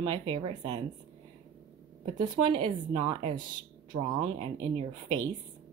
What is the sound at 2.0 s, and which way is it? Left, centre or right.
Speech, centre.